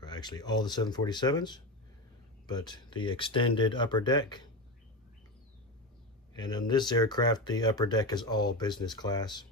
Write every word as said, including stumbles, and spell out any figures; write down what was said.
Or actually all the seven forty-sevens, but the extended upper deck. And on this aircraft, the upper deck is all business class.